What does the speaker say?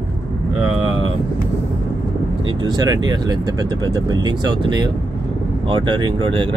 ఇది చూసారండి అసలు ఎంత పెద్ద పెద్ద బిల్డింగ్స్ అవుతున్నాయో outer ring road దగ్గర.